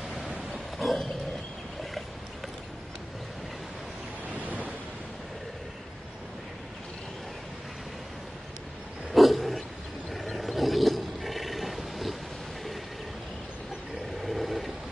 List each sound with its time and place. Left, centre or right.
0.5 s roaring cats: centre
4.3 s waves: right
9.1 s dog: centre
10.1 s wild animals: centre
14.2 s vehicle: centre